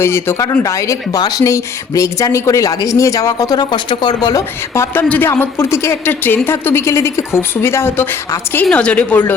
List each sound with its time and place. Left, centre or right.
0.0 s a woman's voice: left
0.6 s speech: left
4.9 s speech: left
5.3 s a woman's voice: left
6.1 s a woman's voice: left
6.8 s a woman's voice: left
8.7 s speech: centre